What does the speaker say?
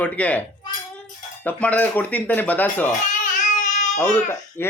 ಒಟ್ಟಿಗೆ ತಪ್ಪು ಮಾಡಿದಾಗ ಕೊಡ್ತೀನಿ ತಾನೆ ಬದಾಸು. ಹೌದು.